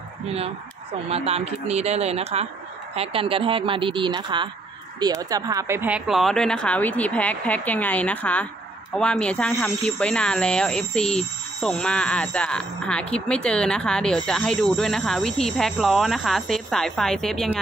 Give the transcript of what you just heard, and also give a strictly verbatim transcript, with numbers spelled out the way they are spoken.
นี่เนาะส่งมาตามคลิปนี้ได้เลยนะคะ แพ็คกันกระแทกมาดีๆนะคะ เดี๋ยวจะพาไปแพ็คล้อด้วยนะคะ วิธีแพ็คแพ็คยังไงนะคะ เพราะว่าเมียช่างทำคลิปไว้นานแล้ว เอฟ ซี ส่งมาอาจจะหาคลิปไม่เจอนะคะ เดี๋ยวจะให้ดูด้วยนะคะ วิธีแพ็คล้อนะคะ save สายไฟ save ยังไง